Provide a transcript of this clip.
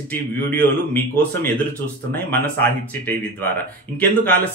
వీడియోలు మీకోసం ఎదురు చూస్తున్నాయి మన సాహిత్య టీవీ ద్వారా. ఇంకెందుకు ఆలస్యం?